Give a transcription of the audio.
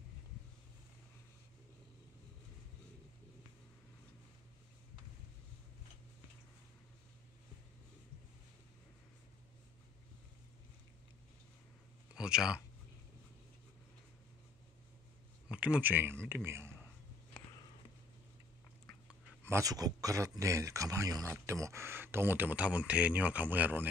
おちゃん。気持ちいいんや、見てみよう。まずこっからね、噛まんようになっても、と思っても多分手には噛むやろうね。